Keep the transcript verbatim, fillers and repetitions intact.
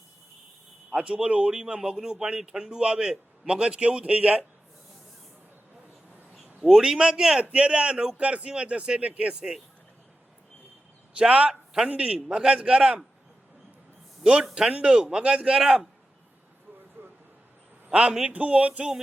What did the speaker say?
સાચું બોલો, હોળીમાં મગનું પાણી ઠંડુ આવે, મગજ કેવું થઈ જાય? હોળીમાં ક્યાં, અત્યારે આ નવકારસીમાં જશે એટલે કહેશે ચા ઠંડી મગજ ગરમ, દૂધ ઠંડુ મગજ ગરમ, હા મીઠું ઓછું.